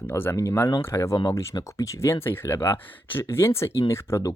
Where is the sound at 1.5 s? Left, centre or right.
Left.